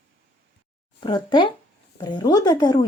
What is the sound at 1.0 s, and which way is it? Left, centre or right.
A woman's voice, centre.